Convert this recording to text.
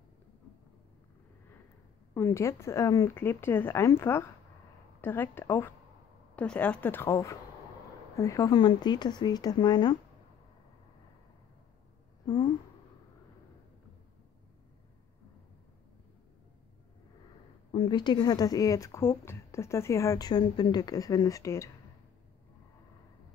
Und jetzt klebt ihr das einfach direkt auf das erste drauf. Also ich hoffe, man sieht das, wie ich das meine. So. Und wichtig ist halt, dass ihr jetzt guckt, dass das hier halt schön bündig ist, wenn es steht.